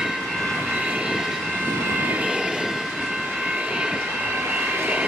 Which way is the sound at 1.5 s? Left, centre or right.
Right.